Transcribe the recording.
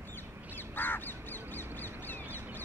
(no speech)